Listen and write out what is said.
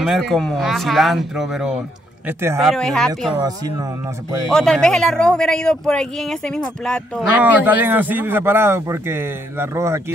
Comer como cilantro, pero este es apio, y esto así no se puede comer, O tal vez el arroz hubiera ido por aquí en este mismo plato. No, está bien así separado porque el arroz aquí.